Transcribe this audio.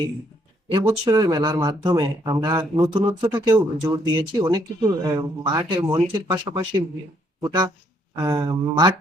এবছরের মেলার মাধ্যমে আমরা নতুনত্বটাকেও জোর দিয়েছি। অনেক কিছু মাঠে মঞ্চের পাশাপাশি গোটা মাঠ।